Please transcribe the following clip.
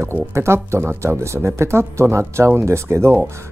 こうペタッとなっちゃうんですよね。ペタッとなっちゃうんですけど、